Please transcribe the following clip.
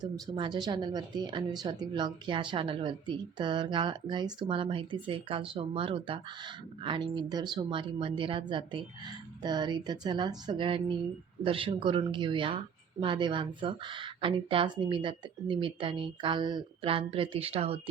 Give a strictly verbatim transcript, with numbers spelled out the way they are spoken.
तुमचं माझ्या चॅनलवरती, अन्वी स्वाती ब्लॉग या चॅनलवरती. तर गा गाईज, तुम्हाला माहितीच आहे, काल सोमवार होता आणि मी दर सोमवारी मंदिरात जाते. तर इथं चला, सगळ्यांनी दर्शन करून घेऊया महादेवांचं. आणि त्याच निमित्त निमित्ताने काल प्राणप्रतिष्ठा होती.